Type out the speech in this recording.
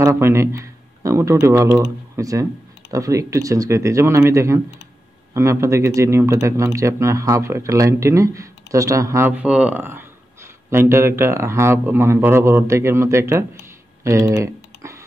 খারাপ হয় নাই, মোটামুটি ভালো হয়েছে। তারপরে একটু চেঞ্জ করে দিই। যেমন আমি দেখেন, আমি আপনাদেরকে যে নিয়মটা দেখলাম যে আপনার হাফ একটা লাইন টেনে জাস্ট হাফ লাইনটার একটা হাফ মানে বরাবর অর্ধেকের মধ্যে একটা।